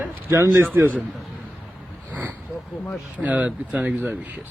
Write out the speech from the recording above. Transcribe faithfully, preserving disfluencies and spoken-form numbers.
Canın ne istiyorsun? Maşallah. Evet, bir tane güzel bir şey.